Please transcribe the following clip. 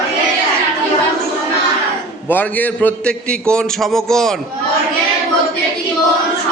বর্গের প্রত্যেকটি কোণ সমকোণ।